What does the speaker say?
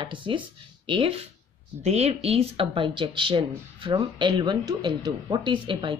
Lattice is if there is a bijection from L1 to L2. What is a